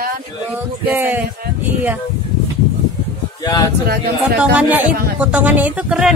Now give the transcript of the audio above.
Oke. Iya. Potongannya itu keren.